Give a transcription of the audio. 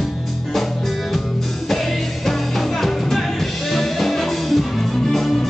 Hey, baby.